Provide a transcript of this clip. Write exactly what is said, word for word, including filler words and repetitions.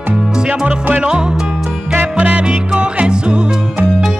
Si amor fue lo que predicó Jesús.